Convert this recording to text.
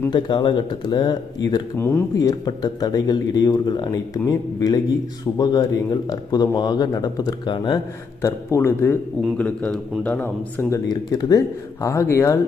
இந்த காலகட்டத்தில் இதற்கு முன்பு ஏற்பட்ட தடைகள் இடையூறுகள் அனைத்துமே விலகி சுபகாரியங்கள் அற்புதமாக நடப்பதற்கான தற்பொழுது உங்களுக்கு அதற்குண்டான அம்சங்கள் இருக்கிறது. ஆகையால்.